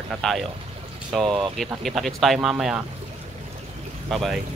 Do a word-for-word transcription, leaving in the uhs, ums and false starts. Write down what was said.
Na tayo. So, kita-kita kits tayo mamaya. Bye-bye.